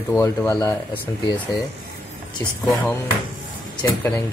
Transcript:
Volt वाला SMPS है, जिसको हम चेक करेंगे।